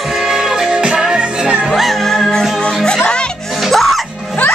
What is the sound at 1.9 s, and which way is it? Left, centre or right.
Music, centre.